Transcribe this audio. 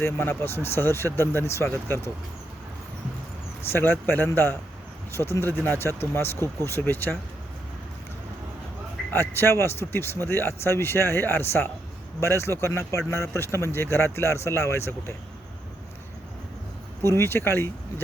मनापासून सहर्ष दणदणीत स्वागत करतो. सगळ्यात पहिल्यांदा स्वतंत्र दिनाच्या तुम्हास खूप खूप शुभेच्छा. आजच्या वास्तू टिप्समध्ये आजचा विषय आहे आरसा. बऱ्याच लोकांना पडणारा प्रश्न म्हणजे घरातील आरसा लावायचा कुठे? पूर्वीच्या काळी.